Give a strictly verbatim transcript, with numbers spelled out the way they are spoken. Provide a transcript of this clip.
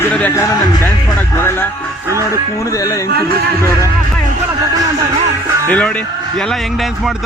ಇರೋದು ಯಾಕಂದ್ರೆ ನಂಗೆ ಡ್ಯಾನ್ಸ್ ಮಾಡಕ್ ಬರಲ್ಲ. ಇಲ್ಲಿ ನೋಡಿ, ಕೂಣದ ಎಲ್ಲ ಹೆಂಗ್ ಕುದುರಿಸ್ಬಿಟ್ಟವ್ರೆ. ಇಲ್ಲಿ ನೋಡಿ, ಎಲ್ಲ ಹೆಂಗ್ ಡ್ಯಾನ್ಸ್ ಮಾಡ್ತಾರೆ.